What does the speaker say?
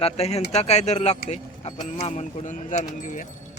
आता ह्यांचा काय दर लागतोय आपण मामांकडून जाणून घेऊया.